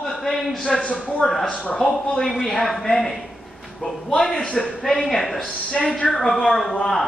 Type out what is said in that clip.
The things that support us, for hopefully we have many. But what is the thing at the center of our lives?